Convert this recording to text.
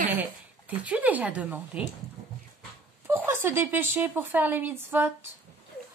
T'es-tu déjà demandé pourquoi se dépêcher pour faire les mitzvot?